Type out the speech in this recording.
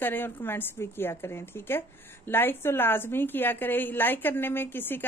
करें और कमेंट्स भी किया करें, ठीक है। लाइक तो लाजमी किया करें, लाइक करने में किसी का।